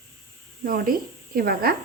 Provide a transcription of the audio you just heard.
ನೋಡಿ, ಇವಾಗ.